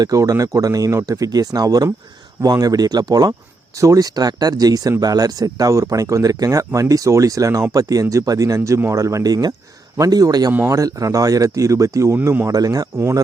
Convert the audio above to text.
உடனுக்குடனே நோட்டிஃபிகேஷனாக வரும். வாங்க வீடியோக்குள்ள போகலாம். சோலிஸ் டிராக்டர் ஜெய்சன் பேலர் செட்டாக விற்பனைக்கு வந்திருக்குங்க. வண்டி சோலிஸில் 4515 மாடல் வண்டிங்க. வண்டியுடைய மாடல் 2021 மாடலுங்க. ஓனர்.